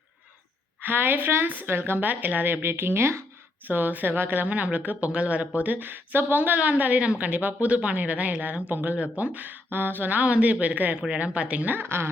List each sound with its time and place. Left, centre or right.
0.8 s speech: right
3.7 s a woman's voice: right
5.5 s a woman's voice: right
7.7 s a woman's voice: right
10.9 s speech: centre
11.3 s a woman's voice: right